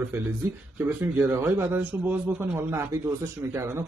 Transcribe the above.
فلزی که بتونیم گره های بدنش رو باز بکنیم. حالا نحوه درست شونه کردن.